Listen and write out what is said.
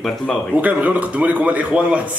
بارك الله فيك. وكنبغيو نقدموا لكم الاخوان واحد.